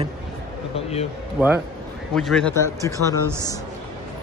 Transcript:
What about you? What? Would you rate that Tucano's?